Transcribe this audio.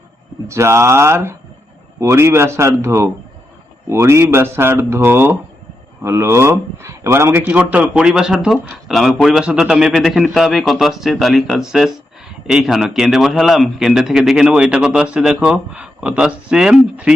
যার পরিব্যাসার্ধ হলো, এবার আমাকে কি করতে হবে? পরিব্যাসার্ধ। তাহলে আমাকে পরিব্যাসার্ধটা মেপে দেখে নিতে হবে কত আসছে। তাহলে কাজ শেষ। এইখানে কেন্দ্রে বসালাম, কেন্দ্রে থেকে দেখে নেবো এটা কত আসছে। দেখো কত আসছে, 3।